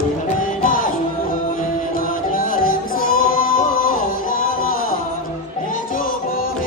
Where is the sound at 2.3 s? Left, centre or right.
Left.